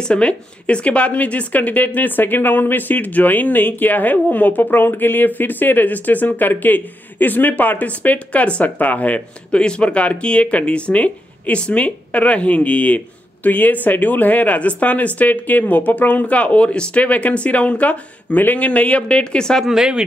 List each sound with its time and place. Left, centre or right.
0.1 s a woman's voice: left
19.6 s speech: centre